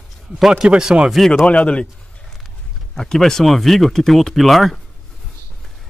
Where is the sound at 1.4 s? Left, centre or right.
Left.